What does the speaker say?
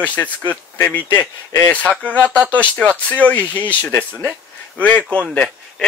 して作ってみて、作型としては強い品種ですね。植え込んで、